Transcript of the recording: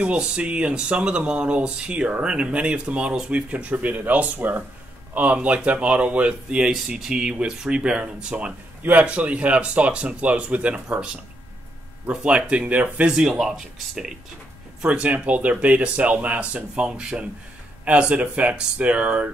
You will see in some of the models here, and in many of the models we've contributed elsewhere, like that model with the ACT, with Freebairn and so on, you actually have stocks and flows within a person, reflecting their physiologic state. For example, their beta cell mass and function as it affects their